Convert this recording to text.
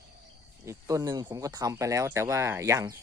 อีกต้นหนึ่งผมก็ทำไปแล้ว แต่ว่ายัง